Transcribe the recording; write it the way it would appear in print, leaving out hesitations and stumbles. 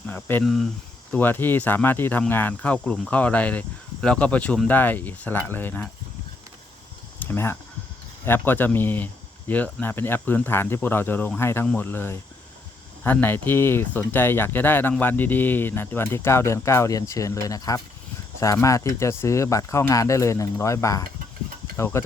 เป็นตัวที่สามารถที่ทำงานเข้ากลุ่มเข้าอะไรเลยแล้วก็ประชุมได้อิสระเลยนะฮะ เห็นไหมฮะ แอปก็จะมีเยอะนะเป็นแอปพื้นฐานที่พวกเราจะลงให้ทั้งหมดเลย ท่านไหนที่สนใจอยากจะได้รางวัลดีๆนะวันที่ 9 เดือน 9 เรียนเชิญเลยนะครับ สามารถที่จะซื้อบัตรเข้างานได้เลย 100 บาท เราก็